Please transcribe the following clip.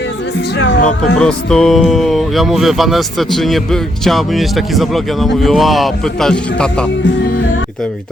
No po prostu ja mówię Vanesce, czy nie chciałaby mieć taki zablok, ona mówi, o, pyta się tata. Witam, witam.